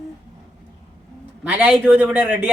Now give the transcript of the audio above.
മലായി ദൂത് ഇവിടെ റെഡി.